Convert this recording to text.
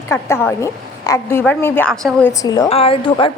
কাটতে হয়নি, এক দুইবার মেবি আসা হয়েছিল। আর ঢোকার